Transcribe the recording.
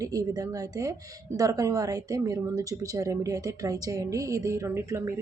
ఈ విధంగా అయితే దొరకని వారైతే మీరు ముందు చూపించిన రెమెడీ అయితే ట్రై చేయండి. ఇది రెండిట్లో మీరు.